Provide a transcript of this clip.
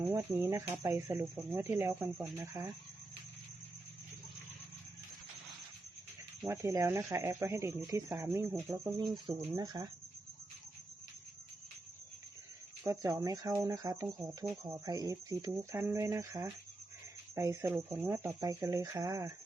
งวดนี้นะคะ ไปสรุปผลงวดที่แล้วกันก่อนนะคะ งวดที่แล้วนะคะ แอดก็ให้เด่นอยู่ที่3วิ่ง6แล้วก็วิ่ง0นะคะ ก็เจาะไม่เข้านะคะ ต้องขอโทษขออภัย FC ทุกท่านด้วยนะคะ ไปสรุปผลงวดต่อไปกันเลยค่ะ